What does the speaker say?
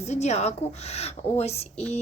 Зодіаку. Ось, і.